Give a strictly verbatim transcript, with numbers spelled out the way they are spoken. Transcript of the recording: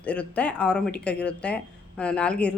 ಇರುತ್ತೆ, ಆರೋಮೆಟಿಕ್ ಆಗಿರುತ್ತೆ, ನಾಲ್ಗೆ.